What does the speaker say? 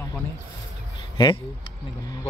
Heh?